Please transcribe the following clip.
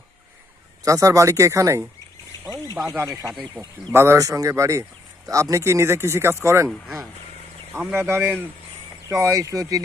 চাচার বাড়ি কি এখানেই? ওই বাজারের সাথেই পশ্চিম। বাজারের সঙ্গে বাড়ি। তো আপনি কি নিজে কৃষি কাজ করেন? হ্যাঁ, আমরা ধরেন চয় চতি।